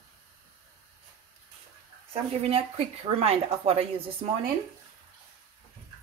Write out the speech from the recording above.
So I'm giving you a quick reminder of what I used this morning.